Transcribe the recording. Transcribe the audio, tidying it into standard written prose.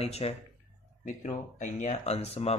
છે. મિત્રો, અહીંયા અંશમાં.